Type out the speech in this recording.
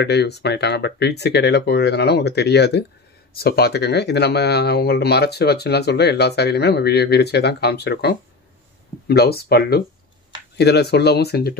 Use பண்ணிட்டாங்க. But ப்ளீட்ஸுக்கு இடையில போகிறதுனால உங்களுக்கு தெரியாது. ஸோ பார்த்துக்கோங்க. இது நம்ம உங்கள்ட்ட மறைச்சு வச்சுலாம் சொல்ல எல்லா சாரிலையுமே நம்ம விரிச்சே தான் காமிச்சிருக்கோம். ப்ளவுஸ், பல்லு இதில் சொல்லவும் செஞ்சுட்டு.